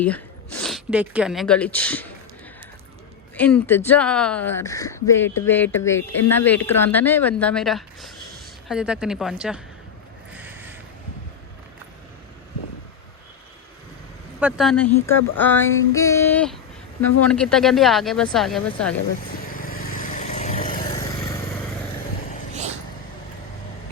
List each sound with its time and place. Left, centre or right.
0.6 s female singing: centre
3.3 s female singing: centre
4.4 s speech: centre
6.3 s female singing: centre
10.3 s a sound: centre
14.6 s female singing: centre
19.6 s vehicle: left